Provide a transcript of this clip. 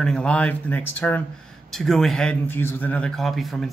Alive the next turn to go ahead and fuse with another copy from